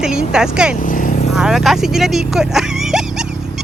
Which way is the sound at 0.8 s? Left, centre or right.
Left.